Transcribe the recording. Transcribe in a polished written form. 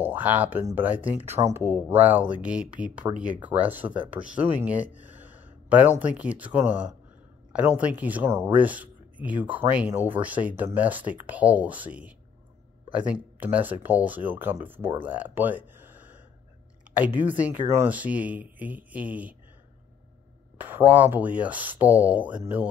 Happen, but I think Trump will right out of the gate be pretty aggressive at pursuing it. But I don't think he's gonna risk Ukraine over, say, domestic policy. I think domestic policy will come before that. But I do think you're going to see probably a stall in military.